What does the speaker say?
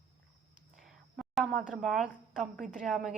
ಮಠ ಮಾತ್ರ ಭಾಳ ತಂಪಿತ್ತು ರೀ. ಆಮ್ಯಾಗ.